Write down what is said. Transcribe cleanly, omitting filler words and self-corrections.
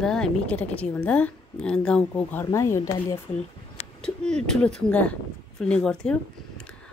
हामी केटाकेटी हुँदा गाउँको घरमा यो डालिया फुल ठुल्ठुलो थुङ्गा फुल्ने गर्थ्यो।